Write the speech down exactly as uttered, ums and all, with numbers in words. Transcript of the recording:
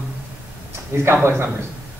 These complex numbers.